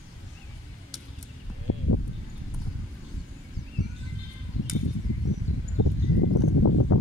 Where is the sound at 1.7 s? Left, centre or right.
Left.